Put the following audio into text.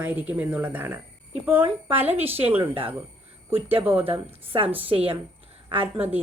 ആയിരിക്കും എന്നുള്ളതാണ്. ഇപ്പോൾ പല വിഷയങ്ങളുണ്ടാകും. കുറ്റബോധം, സംശയം, ആത്മ.